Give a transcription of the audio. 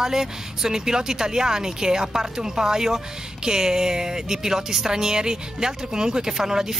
Sono i piloti italiani che, a parte un paio di piloti stranieri, gli altri comunque che fanno la differenza.